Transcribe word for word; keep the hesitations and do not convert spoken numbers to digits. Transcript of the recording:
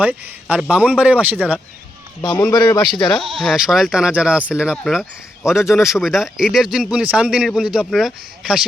হয়। আর বামনবাড়ির বাসী যারা, বামনবাড়ির বাসী যারা, হ্যাঁ, সরাইল টানা যারা আছিলেন আপনারা, ওদের জন্য সুবিধা। ঈদের দিন পুঁজি, চান দিনের পুঁজিতে আপনারা খাসি।